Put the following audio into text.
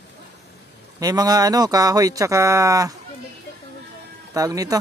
May mga ano, kahoy tsaka tawag nito.